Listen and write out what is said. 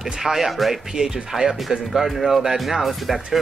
It's high up, right? pH is high up because in Gardnerella vaginalis, the bacterial